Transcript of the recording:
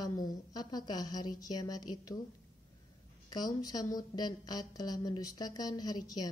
Kamu, apakah hari kiamat itu? Kaum Tsamud dan Ad telah mendustakan hari kiamat.